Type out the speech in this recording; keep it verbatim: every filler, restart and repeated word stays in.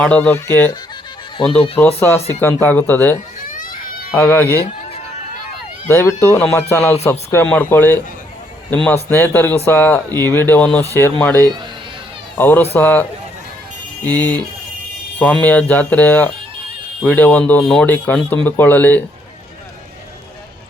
ಮಾಡೋದಕ್ಕೆ ಒಂದು ಪ್ರೋತ್ಸಾಹ ಸಿಕ್ಕಂತಾಗುತ್ತದೆ. ಹಾಗಾಗಿ ದಯವಿಟ್ಟು ನಮ್ಮ ಚಾನಲ್ ಸಬ್ಸ್ಕ್ರೈಬ್ ಮಾಡ್ಕೊಳ್ಳಿ. ನಿಮ್ಮ ಸ್ನೇಹಿತರಿಗೂ ಸಹ ಈ ವಿಡಿಯೋವನ್ನು ಶೇರ್ ಮಾಡಿ. ಅವರು ಸಹ ಈ ಸ್ವಾಮಿಯ ಜಾತ್ರೆಯ ವಿಡಿಯೋವನ್ನು ನೋಡಿ ಕಣ್ತುಂಬಿಕೊಳ್ಳಲಿ.